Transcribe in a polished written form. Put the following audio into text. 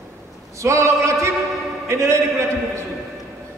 Swala la uratibu, endeleeni kuratibu vizuri.